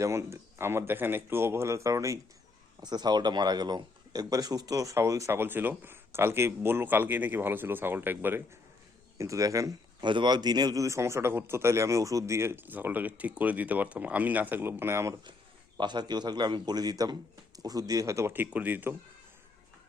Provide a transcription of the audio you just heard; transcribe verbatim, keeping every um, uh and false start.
যেমন আমার দেখেন একটু অবহেলার কারণেই আজকে ছাগলটা মারা গেল। একবারে সুস্থ স্বাভাবিক ছাগল ছিল, কালকেই বললো কালকেই নাকি ভালো ছিল ছাগলটা একবারে, কিন্তু দেখেন হয়তো বা দিনেও যদি সমস্যাটা ঘটতো তাহলে আমি ওষুধ দিয়ে ছাগলটাকে ঠিক করে দিতে পারতাম। আমি না থাকলেও মানে আমার বাসার কেউ থাকলে আমি বলে দিতাম, ওষুধ দিয়ে হয়তো বা ঠিক করে দিত।